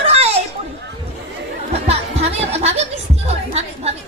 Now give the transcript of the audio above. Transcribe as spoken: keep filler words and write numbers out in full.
হয় এই পড়ি। ভা- ভাবি, ভাবি, আপনি স্থির হন। ভাবি, ভাবি।